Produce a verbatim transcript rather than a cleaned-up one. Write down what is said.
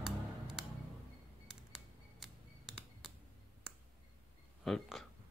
Tak.